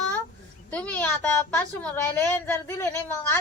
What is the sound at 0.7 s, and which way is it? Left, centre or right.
A woman's voice, centre.